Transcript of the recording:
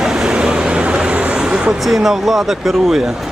Окупаційна влада керує.